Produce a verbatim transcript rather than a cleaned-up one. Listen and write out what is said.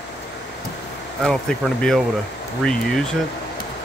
I don't think we're gonna be able to reuse it.